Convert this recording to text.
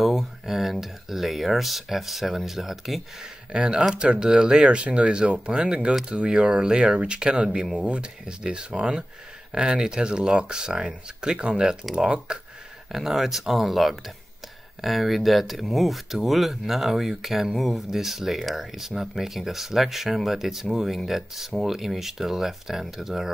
And layers, F7 is the hotkey. And after the layers window is opened, go to your layer which cannot be moved, is this one, and it has a lock sign. Click on that lock, and now it's unlocked. And with that move tool, now you can move this layer. It's not making a selection, but it's moving that small image to the left and to the